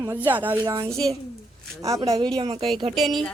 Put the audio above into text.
મજા જ આવી જવાની છે. આપણા વિડીયોમાં કંઈ ઘટે નહીં.